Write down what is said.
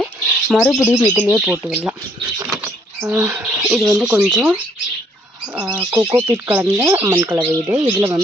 மறுபடியும் இதிலே போட்டு விடலாம். இது வந்து கொஞ்சம் கோகோபீட் கலந்த மண் கலவை. இது இதில் வந்து.